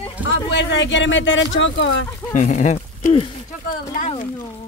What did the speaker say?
A fuerza se quiere meter el choco. El choco doblado.